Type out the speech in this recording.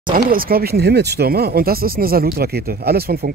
Das andere ist, glaube ich, ein Himmelsstürmer und das ist eine Salutrakete. Alles von Funk.